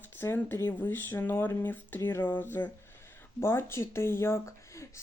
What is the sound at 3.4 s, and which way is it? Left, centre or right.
Speech, left.